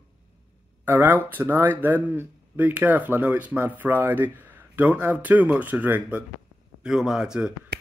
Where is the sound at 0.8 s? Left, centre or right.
Right.